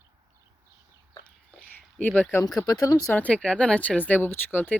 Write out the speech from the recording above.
İyi bakalım, kapatalım, sonra tekrardan açarız. Labubu çikolatayı.